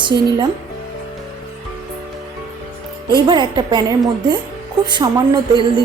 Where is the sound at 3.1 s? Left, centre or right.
Centre.